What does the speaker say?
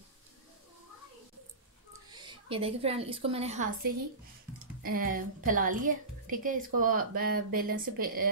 ये देखिए फ्रेंड, इसको मैंने हाथ से ही फैला लिया, ठीक है। इसको बेलन से।